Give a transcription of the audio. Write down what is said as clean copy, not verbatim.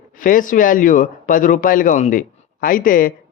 Face value 10 రూపాయలుగా ఉంది. అయితే.